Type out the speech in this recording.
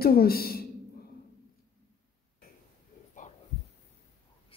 저거 씨.